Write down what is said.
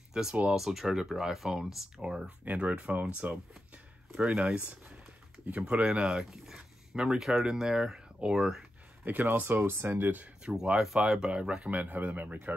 This will also charge up your iPhones or Android phone, so very nice. You can put in a memory card in there, or it can also send it through Wi-Fi, but I recommend having the memory card.